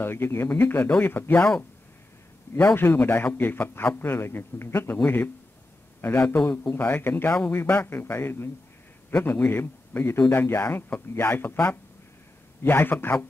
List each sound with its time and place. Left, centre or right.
0.0 s a man's voice: left
2.5 s a man's voice: left
5.9 s a sound: left
6.2 s a man's voice: left
9.1 s a man's voice: left